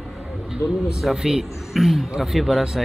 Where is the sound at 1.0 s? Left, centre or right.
Centre.